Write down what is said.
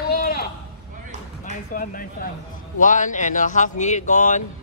Nice one, nice one. 1.5 minute gone.